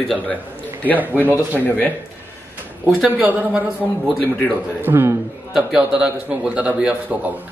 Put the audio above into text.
चल रहा है, ठीक है ना, वही 9-10 महीने हुए हैं। उस टाइम क्या होता था, हमारे पास फोन बहुत लिमिटेड होते थे। तब क्या होता था, कस्टमर बोलता था भैया स्टॉक आउट।